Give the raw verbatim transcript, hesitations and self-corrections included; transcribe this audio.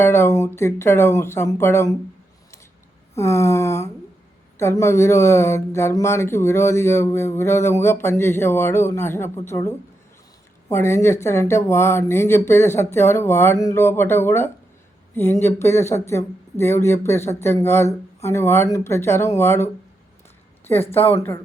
తిట్టడం, చంపడం, ధర్మ విరో ధర్మానికి విరోధిగా విరోధముగా పనిచేసేవాడు నాశనపుత్రుడు. వాడు ఏం చేస్తాడంటే వా నేను చెప్పేదే సత్యం అని వాడి లోపల కూడా నేను చెప్పేదే సత్యం, దేవుడు చెప్పేది సత్యం కాదు అని వాడిని ప్రచారం వాడు చేస్తూ ఉంటాడు.